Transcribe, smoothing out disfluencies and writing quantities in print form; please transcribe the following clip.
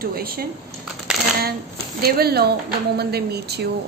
Intuition, and they will know the moment they meet you.